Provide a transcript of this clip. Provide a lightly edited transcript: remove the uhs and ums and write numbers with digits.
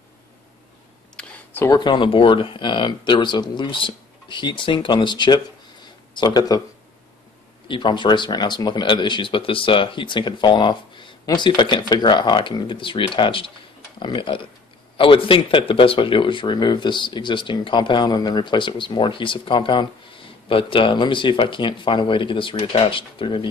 So working on the board, there was a loose heatsink on this chip. So I've got the EEPROMs racing right now, so I'm looking at other issues, but this heatsink had fallen off. I'm going to see if I can't figure out how I can get this reattached. I mean, I would think that the best way to do it was to remove this existing compound and then replace it with some more adhesive compound. But let me see if I can't find a way to get this reattached through maybe